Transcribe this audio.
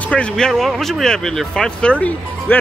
It's crazy. We had, how much did we have in there? 5:30? We had